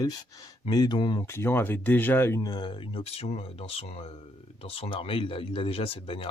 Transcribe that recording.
Elfes, mais dont mon client avait déjà une option dans son armée. Il a déjà cette bannière.